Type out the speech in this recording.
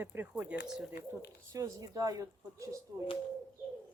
Приходять сюди, тут все з'їдають подчистую.